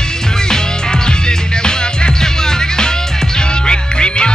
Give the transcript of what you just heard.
Sweet premium.